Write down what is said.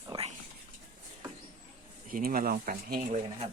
โอ้ย ทีนี้มาลองปั่นแห้งเลยนะครับ